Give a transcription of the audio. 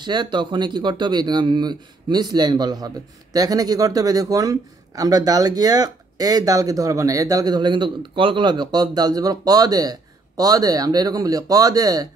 তখনই কি করতে হবে, ইদগাম মিসলাইন বলা হবে। তো এখানে কি করতে হবে দেখুন, আমরা দাল গিয়ে এই দালকে ধরবো না, এই দালকে ধরলে কিন্তু কলকল হবে। কফ দাল জবর ক দে, ক দে, আমরা এরকম বলি ক দে।